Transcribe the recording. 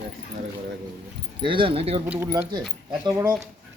দেখেছেন এটি পুটু পুটু লাগছে এত বড়।